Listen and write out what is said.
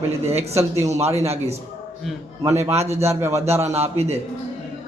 લીધે એક્સલથી હું મારી નાખીશ, મને 5,000 રૂપિયા વધારાના આપી દે.